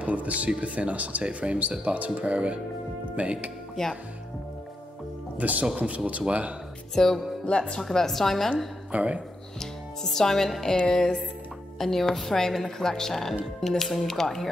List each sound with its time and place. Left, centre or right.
0.0 s speech: right
1.2 s speech: right
5.4 s speech: right
7.0 s music: centre
7.4 s speech: left
7.9 s a woman's voice: centre
8.9 s speech: right
9.6 s speech: centre
10.9 s music: left
11.8 s a woman's voice: centre